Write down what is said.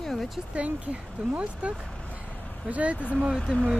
Але чистенькі. Тому ось так. Бажаєте замовити мою